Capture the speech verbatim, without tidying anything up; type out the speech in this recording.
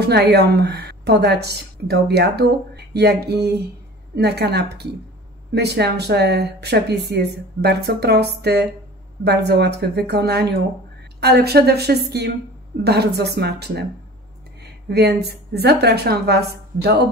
Można ją podać do obiadu, jak i na kanapki. Myślę, że przepis jest bardzo prosty, bardzo łatwy w wykonaniu, ale przede wszystkim bardzo smaczny. Więc zapraszam Was do